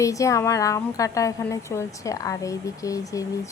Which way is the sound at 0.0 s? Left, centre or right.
Centre.